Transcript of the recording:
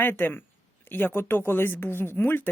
Знаєте, як ото колись був мультик.